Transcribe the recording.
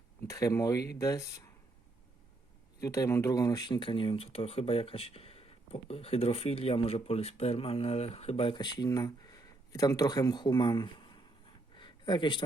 Anthemoides. I tutaj mam drugą roślinkę, nie wiem co to, chyba jakaś hydrofilia, może polysperma, ale chyba jakaś inna. I tam trochę mchu mam. Jakieś tam.